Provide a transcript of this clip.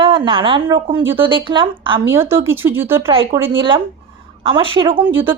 নানান রকম জুতো দেখলাম, আমিও তো কিছু জুতো ট্রাই করে নিলাম। আমার সেরকম জুতো।